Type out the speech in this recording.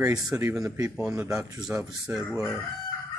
Grace said even the people in the doctor's office said, well,